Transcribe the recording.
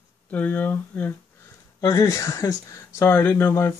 There you go. Yeah. Okay, guys. Sorry, I didn't know my